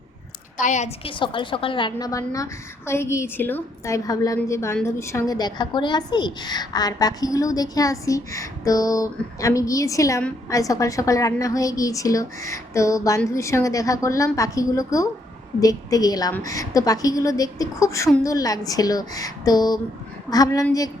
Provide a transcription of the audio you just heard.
তাই আজকে সকাল সকাল রান্না বান্না হয়ে গিয়েছিল, তাই ভাবলাম যে বান্ধবীর সঙ্গে দেখা করে আসি আর পাখিগুলোও দেখে আসি। তো আমি গিয়েছিলাম, আজ সকাল সকাল রান্না হয়ে গিয়েছিল, তো বান্ধবীর সঙ্গে দেখা করলাম, পাখিগুলোকেও দেখতে গেলাম। তো পাখিগুলো দেখতে খুব সুন্দর লাগছিল। তো ভাবলাম যে।